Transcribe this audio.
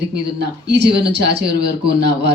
మీద ఉన్న ఈ చివరి నుంచి ఆ చివరి వరకు ఉన్న.